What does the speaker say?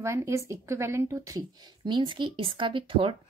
1 is equivalent to 3, means कि इसका भी थर्ड।